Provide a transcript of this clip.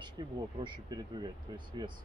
Горшки было проще передвигать, то есть вес.